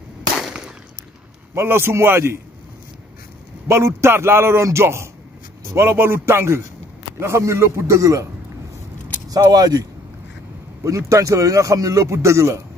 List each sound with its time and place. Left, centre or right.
0.5 s a sound: centre
1.5 s a man's voice: right
3.6 s a man's voice: right
9.3 s speech: right
10.8 s a man's voice: right